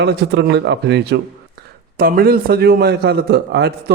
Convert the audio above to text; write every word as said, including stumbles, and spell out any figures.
ചിത്രങ്ങളിൽ അഭിനയിച്ചു. തമിഴിൽ സജീവമായ കാലത്ത് ആയിരത്തി.